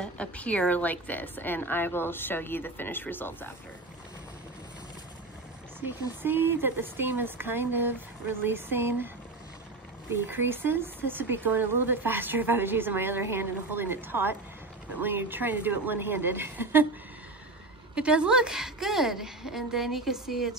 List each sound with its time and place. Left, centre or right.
0.0 s a woman's voice: left
5.8 s speech: right
10.2 s speech: right
17.9 s a woman's voice: centre